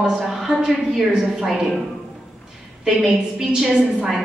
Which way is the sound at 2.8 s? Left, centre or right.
Centre.